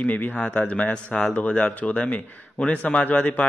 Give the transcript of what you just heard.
में भी हाथ आजमाया। साल 2014 में उन्हें समाजवादी पार्टी।